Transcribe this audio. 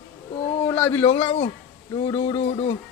โอ้ไล่พี่หลงแล้วดูดูดูดู